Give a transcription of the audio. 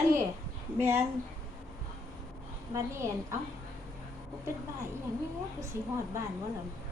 แม่น บัดนี้อั่นเอ้ากูเป็นบ้าอีหยังแม่กูสิฮอดบ้านบ่ล่ะ